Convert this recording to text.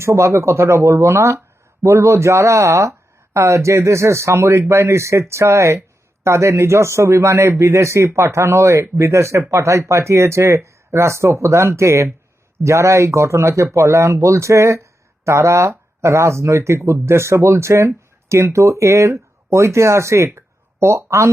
ভাবে কথাটা বলবো না, বলবো যারা যে দেশের সামরিক বাহিনীর স্বেচ্ছায় তাদের নিজস্ব বিমানে বিদেশে পাঠিয়েছে রাষ্ট্রপ্রধানকে, যারা এই ঘটনাকে পলায়ন বলছে তারা রাজনৈতিক উদ্দেশ্য বলছেন, কিন্তু এর ঐতিহাসিক ও।